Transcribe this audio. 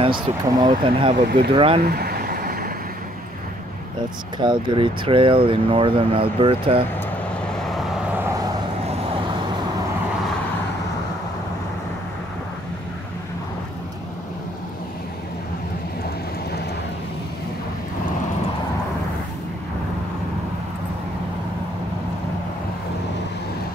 Chance to come out and have a good run. That's Calgary Trail in northern Alberta.